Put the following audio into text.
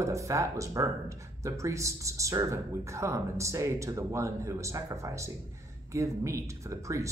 The fat was burned, the priest's servant would come and say to the one who was sacrificing, "Give meat for the priest.